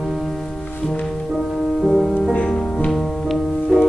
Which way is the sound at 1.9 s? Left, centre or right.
Centre.